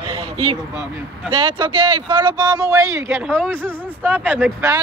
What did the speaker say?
That's okay. Photobomb away. You get hoses and stuff at McFadden.